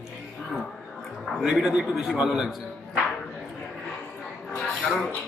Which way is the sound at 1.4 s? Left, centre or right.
Centre.